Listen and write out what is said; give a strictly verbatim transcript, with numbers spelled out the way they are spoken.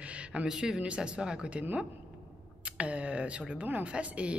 Un monsieur est venu s'asseoir à côté de moi, euh, sur le banc là en face, et